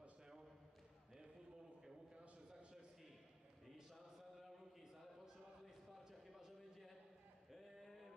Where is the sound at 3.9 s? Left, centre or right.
Centre.